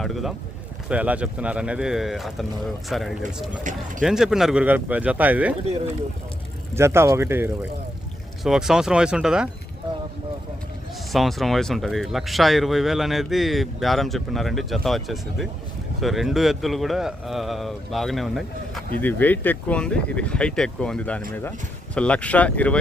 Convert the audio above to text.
అడుగుదాం. సో ఎలా చెప్తున్నారు అనేది అతను ఒకసారి అడిగి తెలుసుకుందాం. ఏం చెప్పినారు గురుగారు జత ఇది? జత 1.20. సో ఒక సంవత్సరం వయసు ఉంటుందా? సంవత్సరం వయసు ఉంటుంది. 1,20,000 అనేది బేరం చెప్పినారండి జత వచ్చేసింది. సో రెండు ఎద్దులు కూడా బాగానే ఉన్నాయి. ఇది వెయిట్ ఎక్కువ ఉంది, ఇది హైట్ ఎక్కువ ఉంది దాని మీద. సో 1,20,000.